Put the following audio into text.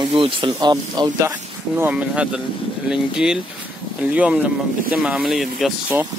موجود في الأرض أو تحت نوع من هذا الإنجيل. اليوم لما بيتم عملية قصة.